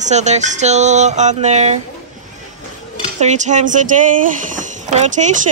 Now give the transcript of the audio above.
So they're still on their 3 times a day rotation.